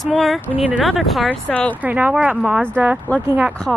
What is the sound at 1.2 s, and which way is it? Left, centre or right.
Speech, centre.